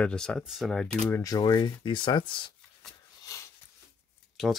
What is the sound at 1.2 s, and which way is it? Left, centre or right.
Speech, left.